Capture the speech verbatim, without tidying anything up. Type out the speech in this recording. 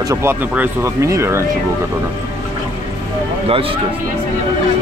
А что, платный проезд тут отменили? Раньше был который? Дальше текст.